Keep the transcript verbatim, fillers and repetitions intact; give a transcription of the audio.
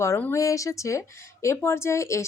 গরম হয়ে এসেছে। এ পর্যায়ে।